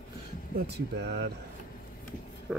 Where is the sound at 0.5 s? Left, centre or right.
Right.